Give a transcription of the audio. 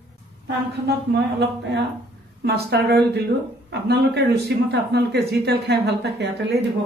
পানখনত মই অলপ এয়া মাষ্টাৰ্ড অইল দিলোঁ। আপোনালোকে ৰুচিমতে আপোনালোকে যি তেল খাই ভাল পায় সেয়া তেলেই দিব।